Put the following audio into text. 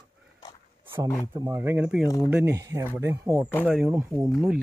സമയത്ത് മഴ ഇങ്ങനെ പെയ്യണത് കൊണ്ട് തന്നെ എവിടെയും ഓട്ടവും കാര്യങ്ങളും ഒന്നുമില്ല.